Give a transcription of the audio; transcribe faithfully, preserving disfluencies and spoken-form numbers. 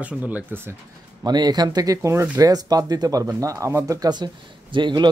সুন্দর লাগতেছে, মানে এখান থেকে কোনো ড্রেস বাদ দিতে পারবেন না আমাদের কাছে। যে এগুলো।